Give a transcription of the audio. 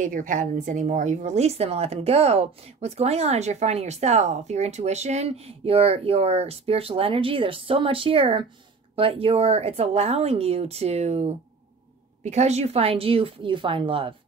Behavior patterns anymore. You've released them and let them go. What's going on is you're finding yourself, your intuition, your spiritual energy. There's so much here, but it's allowing you to, because you find you, you find love.